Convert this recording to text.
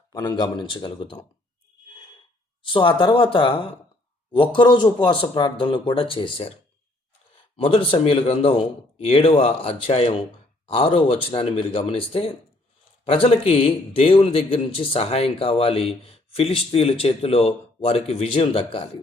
మనం గమనించగలుగుతాం. సో ఆ తర్వాత ఒక్కరోజు ఉపవాస ప్రార్థనలు కూడా చేశారు. మొదటి సమూయేలు గ్రంథం 7వ అధ్యాయం 6వ వచనాన్ని మీరు గమనిస్తే, ప్రజలకి దేవుని దగ్గర నుంచి సహాయం కావాలి, ఫిలిష్తీయుల చేతిలో వారికి విజయం దక్కాలి.